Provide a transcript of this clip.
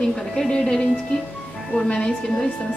कर रखे 1.5-1.5 इंच की, और मैंने इसके अंदर इस तरह से।